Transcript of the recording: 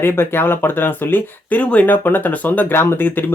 நிறைய பேர் கேவலப்படுத்துறாங்கன்னு சொல்லி திரும்ப என்ன பண்ண தன்னோட சொந்த கிராமத்துக்கு திரும்பி.